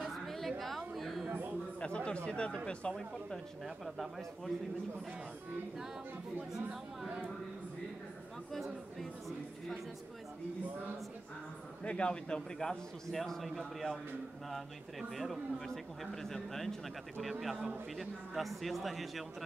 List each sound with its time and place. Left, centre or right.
0.0 s a sound: centre
1.8 s speech: left
2.9 s a man's voice: centre
8.5 s speech: centre
11.8 s a man's voice: left; by 19.2 s centre